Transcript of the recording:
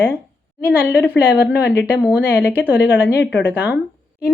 ഇനി നല്ലൊരു ഫ്ലേവറിന് വേണ്ടിയിട്ട് 3 ഏലക്ക തൊലി കളഞ്ഞ് ഇട്ടുകൊടുക്കാം. ഇനി